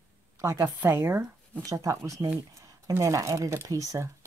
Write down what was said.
like a fair, which I thought was neat. And then I added a piece of